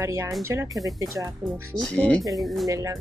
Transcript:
Mariangela, che avete già conosciuto Sì. Nella